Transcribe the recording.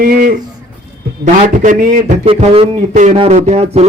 10 ठिकाणी धक्के खाऊन इथे येणार होत्या. चलो.